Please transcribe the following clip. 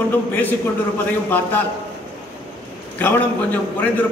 கொண்டும் பேசிக் கொண்டிருப்பதையும் பார்த்தால் கவனம் கொஞ்சம் குறைந்திருப்ப.